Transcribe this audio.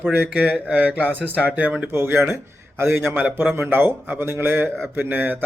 ആലപ്പുഴയൊക്കെ class start ചെയ്യാൻ വേണ്ടി പോവുകയാണ്. അത് കഴിഞ്ഞാൽ മലപ്പുറം ഉണ്ടാവും. അപ്പോൾ നിങ്ങൾ പിന്നെ.